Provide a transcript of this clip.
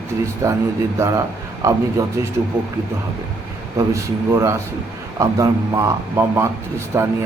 স্থানীয়দের দ্বারা আপনি যথেষ্ট উপকৃত হবেন। তবে সিংহ রাশি, আপনার মা বা মাতৃস্থানীয়।